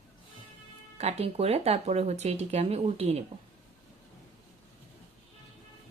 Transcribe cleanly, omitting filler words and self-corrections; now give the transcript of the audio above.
Cutting করে তারপরে হচ্ছে এটিকে আমি উল্টিয়ে নেব।